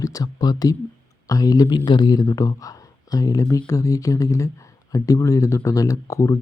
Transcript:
ഒരു ചപ്പാത്തിയും അയലമീൻ കറിയായിരുന്നു കേട്ടോ. അയലമീൻ കറിയൊക്കെ ആണെങ്കിൽ അടിപൊളിയായിരുന്നു കേട്ടോ. നല്ല.